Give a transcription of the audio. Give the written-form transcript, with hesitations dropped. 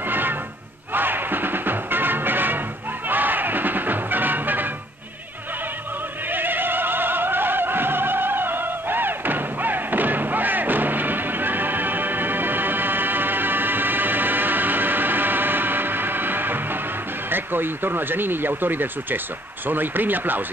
Ecco intorno a Giannini gli autori del successo. Sono i primi applausi.